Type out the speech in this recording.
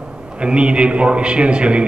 needed or essential in